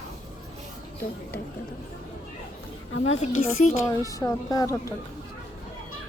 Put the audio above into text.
টাকা আমরা তো কিছুই। 613 টাকা।